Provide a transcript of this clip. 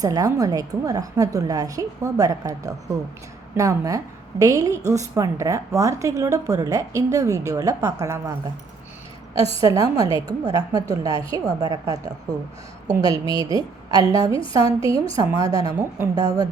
அஸ்ஸலாமு அலைக்கும் வரஹ்மத்துல்லாஹி வபரகாத்தஹு. நாம் டெய்லி யூஸ் பண்ணுற வார்த்தைகளோட பொருளை இந்த வீடியோவில் பார்க்கலாம் வாங்க. அஸ்ஸலாமு அலைக்கும் வரஹ்மத்துல்லாஹி வபரகாத்தஹு. உங்கள் மீது அல்லாவின் சாந்தியும் சமாதானமும் உண்டாவதாக.